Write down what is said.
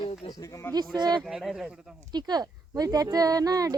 दिस tick म्हणजे त्याचं ना.